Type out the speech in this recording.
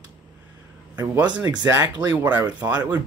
It wasn't exactly what I thought it would